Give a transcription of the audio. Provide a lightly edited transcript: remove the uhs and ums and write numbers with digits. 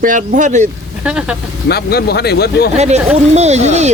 8 พอได้ นับเงินบ่ทันได้เบิดอยู่ พอได้อุ่นมืออยู่นี่